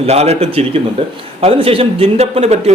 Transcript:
ലാലേട്ടൻ ചിരിക്കുന്നുണ്ട്. അതിനുശേഷം ജിന്റപ്പനെ പറ്റിയ